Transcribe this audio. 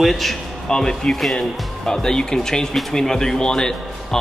Switch, if you can, that you can change between whether you want it